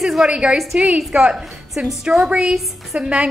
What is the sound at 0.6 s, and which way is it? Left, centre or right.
A woman's voice, centre.